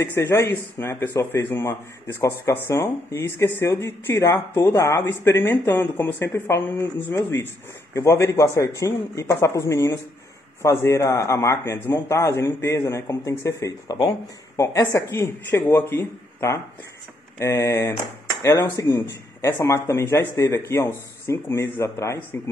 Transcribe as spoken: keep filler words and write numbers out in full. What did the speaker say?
Que seja isso, né? A pessoa fez uma descalcificação e esqueceu de tirar toda a água experimentando, como eu sempre falo nos meus vídeos. Eu vou averiguar certinho e passar para os meninos fazer a, a máquina, a desmontagem, a limpeza, né? Como tem que ser feito, tá bom? Bom, essa aqui chegou aqui, tá? É, ela é o seguinte, essa máquina também já esteve aqui há uns cinco meses atrás, cinco